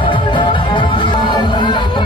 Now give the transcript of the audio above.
(no speech)